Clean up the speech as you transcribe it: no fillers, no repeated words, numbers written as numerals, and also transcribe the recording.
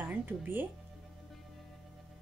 Learn to be a